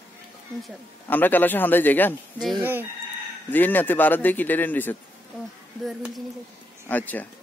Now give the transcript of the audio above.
আমরা ক্লাসে হান্দাই যাই কেন? জি না, তুই বারাত দিয়ে কিলে রেন দিছত? ও দুয়ার গুলছি। আচ্ছা।